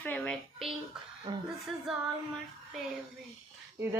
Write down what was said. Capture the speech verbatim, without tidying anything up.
Favorite pink. This is all my favorite. ಇದು.